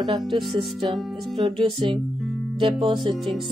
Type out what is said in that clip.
Reproductive system is producing, depositing